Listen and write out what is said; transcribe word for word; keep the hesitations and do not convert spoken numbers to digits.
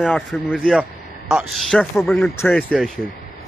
Now with you at Sheffield England train station.